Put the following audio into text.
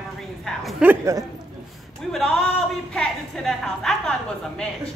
Marine's house. We would all be packed into that house. I thought it was a mansion.